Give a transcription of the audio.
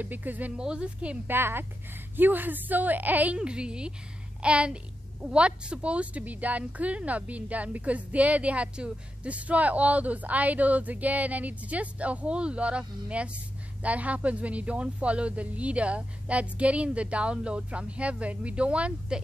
Because when Moses came back, he was so angry, and what's supposed to be done couldn't have been done, because there they had to destroy all those idols again, and it's just a whole lot of mess that happens when you don't follow the leader that's getting the download from heaven. We don't want the